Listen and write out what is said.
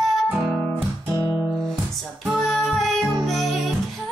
So put away your makeup.